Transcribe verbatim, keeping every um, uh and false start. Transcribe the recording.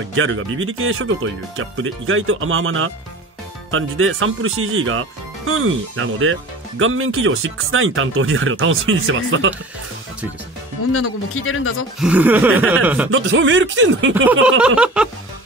ギャルがビビリ系処女というギャップで意外と甘々な感じで、サンプルシージーがふんになので、顔面騎乗シックスナイン担当になるの楽しみにしてます。熱いですね。女の子も聞いてるんだぞ。だってそのメール来てんの。